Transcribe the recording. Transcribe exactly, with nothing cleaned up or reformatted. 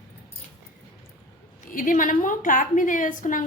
ఇది మనము క్లాత్ మీద వేసుకున్నాం.